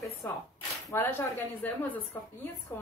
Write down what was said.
Pessoal, agora já organizamos os copinhos com